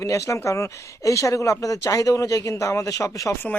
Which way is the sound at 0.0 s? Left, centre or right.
Left.